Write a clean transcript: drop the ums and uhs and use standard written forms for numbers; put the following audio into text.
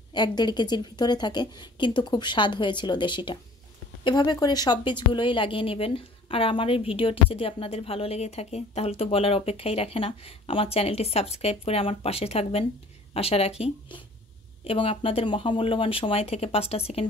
1-1.5 কেজির ভিতরে থাকে, কিন্তু খুব স্বাদ হয়েছিল দেশিটা। এভাবে করে সব বীজগুলোই লাগিয়ে নেবেন। আর আমার এই ভিডিওটি যদি আপনাদের ভালো লেগে থাকে তাহলে তো বলার অপেক্ষাই রাখে না, আমার চ্যানেলটি সাবস্ক্রাইব করে আমার পাশে থাকবেন আশা রাখি। এবং আপনাদের মহামূল্যবান সময় থেকে 5টা সেকেন্ড।